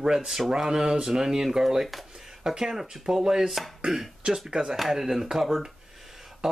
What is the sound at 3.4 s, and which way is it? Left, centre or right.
Chopping, centre.